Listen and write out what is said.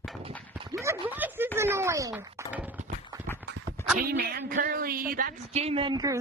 Your voice is annoying. J-Man Curly. That's J-Man Curly.